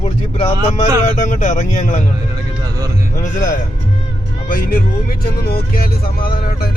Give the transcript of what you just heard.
പൊളിച്ച് ഭ്രാന്തന്മാരുമായിട്ട് അങ്ങോട്ട് ഇറങ്ങി ഞങ്ങൾ അങ്ങോട്ട്. അത് പറഞ്ഞ് മനസ്സിലായ? അപ്പൊ ഇനി റൂമിൽ ചെന്ന് നോക്കിയാൽ സമാധാനമായിട്ട്.